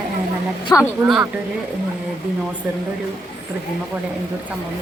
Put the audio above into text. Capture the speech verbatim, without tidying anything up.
നല്ല അടിപൊളിയായിട്ടൊരു ഡിനോസറിന്റെ ഒരു പ്രതിമ പോലെ എന്തൊരു സംഭവം.